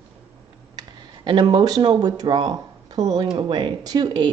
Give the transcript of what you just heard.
An emotional withdrawal, pulling away. 2 8.